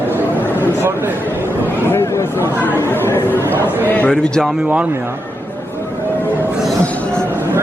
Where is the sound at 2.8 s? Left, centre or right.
Left.